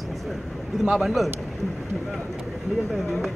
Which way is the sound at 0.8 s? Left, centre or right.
Centre.